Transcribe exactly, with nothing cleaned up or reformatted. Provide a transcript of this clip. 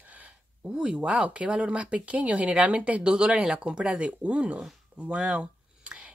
Uy, wow, qué valor más pequeño. Generalmente es dos dólares en la compra de uno. Wow.